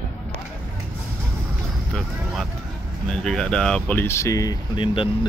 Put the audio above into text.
Tuh, Walmart. Ini juga ada polisi Linden di